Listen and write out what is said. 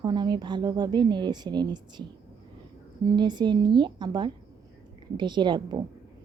এখন আমি ভালোভাবে নেড়ে চেড়ে নিচ্ছি। নেড়ে চেড়ে নিয়ে আবার ঢেকে রাখবো।